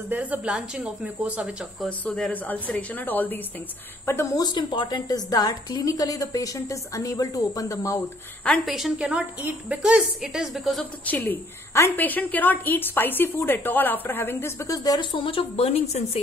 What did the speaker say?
There is a blanching of mucosa which occurs, so there is ulceration and all these things. But the most important is that clinically the patient is unable to open the mouth and patient cannot eat because it is because of the chili, and patient cannot eat spicy food at all after having this because there is so much of burning sensation.